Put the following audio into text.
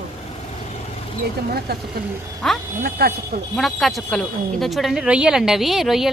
ఇదైతే మునక్కా చుక్కలు. ఆ? మునక్కా చుక్కలు. మునక్కా చుక్కలు. ఇది చూడండి, రొయ్యలండి అవి. రొయ్యలు.